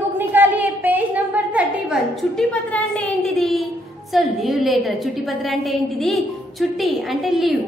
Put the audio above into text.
Book నికాలియే, page number 31. చుట్టి పత్ర అంటే ఏంటిది? So leave letter. చుట్టి పత్ర అంటే ఏంటిది? చుట్టి అంటే లీవ్.